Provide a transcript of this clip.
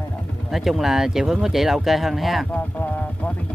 Nói chung là chiều hướng của chị là ok hơn ha. Có.